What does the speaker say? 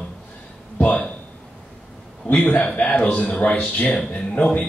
But we would have battles in the Rice gym, and nobody